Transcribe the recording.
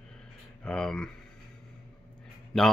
Now,